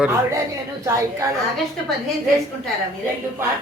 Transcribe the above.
ఆవిడ నేను సాయంకాలం ఆగస్టు 15 చేసుకుంటారా మీరు? రెండు పాటలు.